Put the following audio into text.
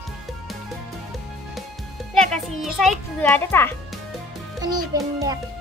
แล้วก็สิใส่เกลือด้วยจ้ะ อันนี้เป็นแบบ